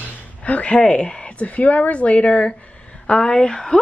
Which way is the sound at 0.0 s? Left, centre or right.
Left.